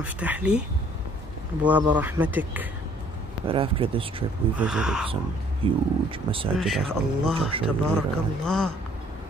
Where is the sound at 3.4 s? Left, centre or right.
Centre.